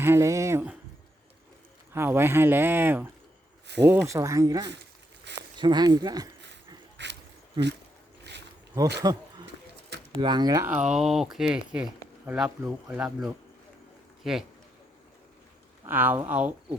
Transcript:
ให้แล้ว เอาไว้ให้แล้ว โอ้ สว่างอีกแล้ว สว่างอีกแล้ว โอ้ สว่างอีกแล้ว โอเค โอเค เขารับรู้ เขารับรู้ โอเค เอาอุ